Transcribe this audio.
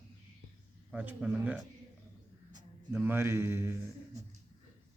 Watch பண்ணுங்கள். இந்த மாதிரி.